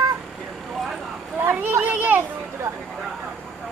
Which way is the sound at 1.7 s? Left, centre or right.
Right.